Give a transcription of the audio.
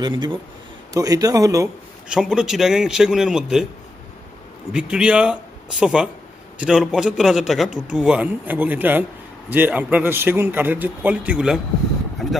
আমি দিব। তো এটা হলো সম্পূর্ণ চিটাগাং সেগুনের মধ্যে ভিক্টোরিয়া সোফা, যেটা হলো 75,000 টাকা, 221। এবং এটা যে আপনারা সেগুন কাঠের যে কোয়ালিটিগুলো আমি যদি